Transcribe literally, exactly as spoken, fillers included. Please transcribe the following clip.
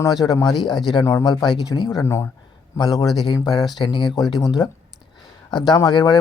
আছে ওটা মাদি, আর যেটা নর্মাল পায়ে কিছু নেই ওটা নর। ভালো করে দেখে নিন পায়রার স্ট্যান্ডিংয়ের কোয়ালিটি বন্ধুরা। আর দাম আগের বারে।